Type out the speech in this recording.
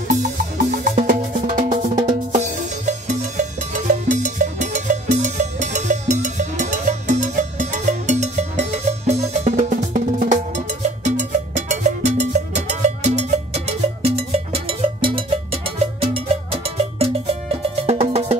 (no speech)